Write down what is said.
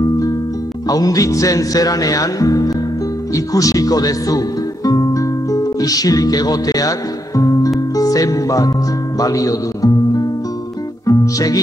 Haunditzen zeranean ikusiko dezu isilik egoteak zenbat balio dun. Segi.